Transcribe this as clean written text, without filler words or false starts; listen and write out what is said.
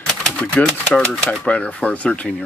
It's a good starter typewriter for a 13-year-old.